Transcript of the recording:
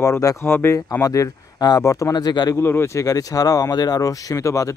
আবারও দেখা হবে। আমাদের বর্তমানে যে গাড়িগুলো রয়েছে, গাড়ি ছাড়াও আমাদের আরও সীমিত বাজেট।